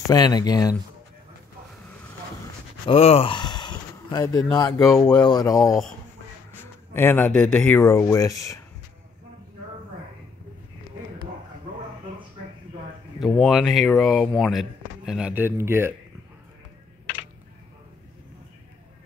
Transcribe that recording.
Fanagan. Ugh, that did not go well at all. And I did the hero wish. The one hero I wanted, and I didn't get.